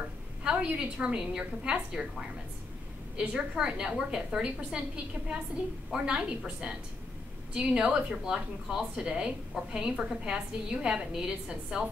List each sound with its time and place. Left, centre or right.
0.4 s a woman's voice: centre
5.9 s a woman's voice: centre